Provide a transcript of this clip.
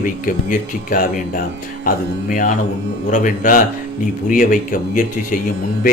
வைக்க முயற்சிக்க வேண்டாம். அது உண்மையான உறவென்றால் நீ புரிய வைக்க முயற்சி செய்யும் முன்பே.